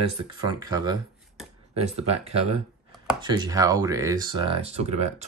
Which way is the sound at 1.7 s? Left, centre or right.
Centre.